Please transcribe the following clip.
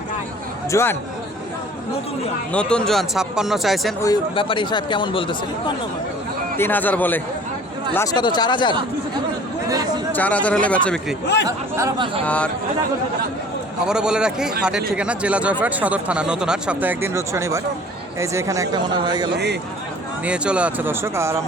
জোয়ান, নতুন জোয়ান 56 চাইছেন। ওই ব্যাপারী সাহেব কেমন বলতেছে? 3000 বলে। লাস্ট কত? 4000? 4000 হলে বেচা বিক্রি। আর আবারও বলে রাখি, হাটের ঠিকানা জেলা জয়পুরহাট, সদর থানা, নতুন হাট, সপ্তাহে একদিন রোজ শনিবার। এই যে এখানে একটা মনে হয়ে গেল, নিয়ে চলে যাচ্ছে দর্শক। আর।